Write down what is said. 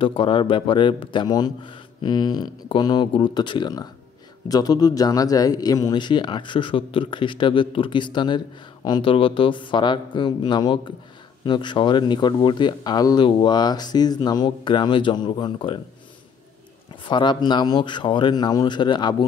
করার ব্যাপারে তেমন কোনো গুরুত্ব ছিল না। যতদূর জানা যায়, এ মনীষী 870 খ্রিস্টাব্দে তুর্কিস্তানের অন্তর্গত ফারাক নামক শহরের নিকটবর্তী আল ওয়াসিজ নামক গ্রামে জন্মগ্রহণ করেন। ফারাব নামক শহরের নাম অনুসারে আবু।